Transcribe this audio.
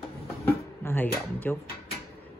Nó hơi rộng chút.